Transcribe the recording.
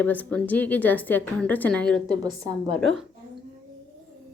Spoon ಜೀರಿಗೆ ಜಾಸ್ತಿ ಹಾಕ್ಕೊಂಡ್ರೆ ಚೆನ್ನಾಗಿರುತ್ತೆ ಬಸ್ಸಾಂಬಾರು.